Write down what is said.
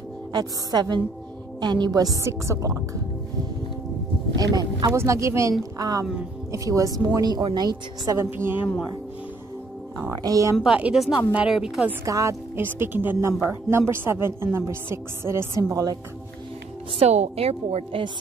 at 7, and it was 6 o'clock. Amen. I was not given if it was morning or night, 7 p.m. or AM, but it does not matter because God is speaking the number 7 and number 6. It is symbolic. So airport is